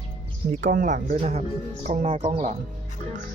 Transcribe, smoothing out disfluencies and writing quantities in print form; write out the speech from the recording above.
มีกล้องหลังด้วยนะครับ กล้องหน้ากล้องหลัง